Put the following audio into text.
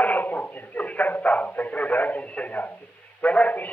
Tutti, il cantante, credo anche i insegnanti, che l'acqua.